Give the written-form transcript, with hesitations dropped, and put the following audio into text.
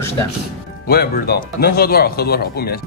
是的。我也不知道，能喝多少喝多少，不勉强。